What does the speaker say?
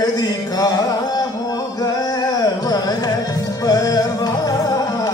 കാമുകവന.